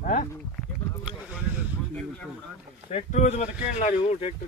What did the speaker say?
हैं? ट्रैक्टर तो मैं कहने ला रही हूँ, ट्रैक्टर।